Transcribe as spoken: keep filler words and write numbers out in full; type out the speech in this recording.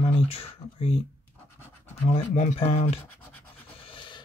Money tree wallet, one pound.